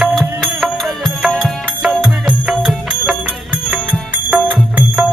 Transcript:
நீ இருந்த எனக்கு செப்பு கட்டி.